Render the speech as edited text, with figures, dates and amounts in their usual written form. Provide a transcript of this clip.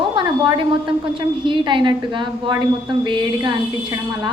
మన బాడీ మొత్తం కొంచెం హీట్ అయినట్టుగా, బాడీ మొత్తం వేడిగా అనిపించడం అలా.